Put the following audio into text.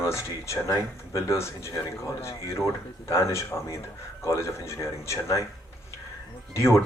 University, Chennai, Builders Engineering College, Erode, Danish Ahmed College of Engineering, Chennai, DO.